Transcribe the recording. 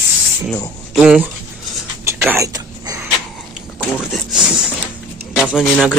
No, tu. Czekaj tam. Kurde. Dawno nie nagrywałem.